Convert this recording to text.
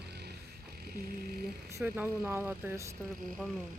І щойно лунала теж тривога. Ну,